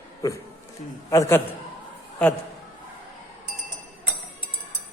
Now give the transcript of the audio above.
ಅದು ಕದ್ದು ಅದು.